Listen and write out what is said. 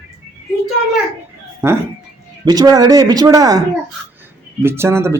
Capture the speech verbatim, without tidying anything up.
ಹಾಂ, ಬಿಚ್ಚಬೇಡ, ನಡಿ, ಬಿಚ್ಚಬೇಡ, ಬಿಚ್ಚನ ಅಂತ.